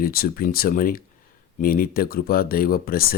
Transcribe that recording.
చూపించమని మీ నిత్య కృపా దైవ ప్రసన్న.